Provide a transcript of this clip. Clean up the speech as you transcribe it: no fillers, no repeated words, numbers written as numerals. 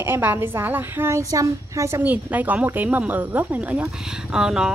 Em bán với giá là 200.000. Đây có một cái mầm ở gốc này nữa nhá. Nó.